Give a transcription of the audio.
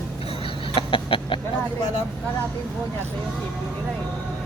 Hindi ko alam. Kalating buwan yata yung CPU nila eh.